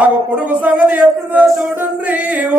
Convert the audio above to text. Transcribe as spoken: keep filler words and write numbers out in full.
కొడుకు సంగతి ఎట్లుందో చూడండి.